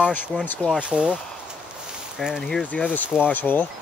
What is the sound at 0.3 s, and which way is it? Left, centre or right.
Speech, centre.